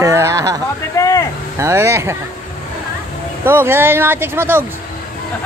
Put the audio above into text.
Mga bebe! Okay. Tugs, ano yung mga chicks mo, Tugs?